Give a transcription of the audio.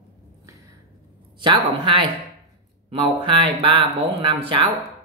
6 cộng 2, 1 2 3 4 5 6.